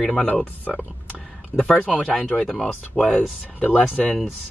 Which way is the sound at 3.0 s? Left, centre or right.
Left.